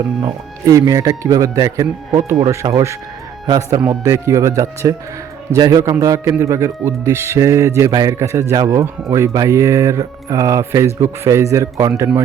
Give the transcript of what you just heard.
জন্য। এই মেয়েটা কিভাবে দেখেন, কত বড় সাহস, রাস্তার মধ্যে কিভাবে যাচ্ছে। যাই হোক, আমরা কেন্দ্রীয়বাগের উদ্দেশ্যে যে ভাইয়ের কাছে যাব, ওই ভাইয়ের ফেসবুক পেজের কন্টেন্ট।